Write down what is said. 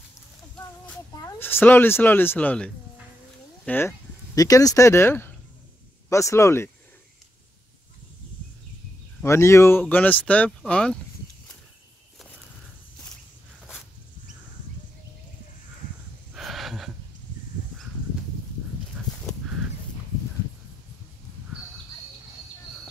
Slowly, slowly, slowly. Yeah. You can stay there, but slowly. When you gonna step on.